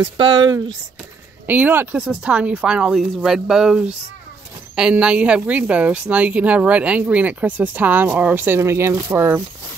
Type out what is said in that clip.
Bows. And you know at Christmas time you find all these red bows. And now you have green bows. So now you can have red and green at Christmas time, or save them again for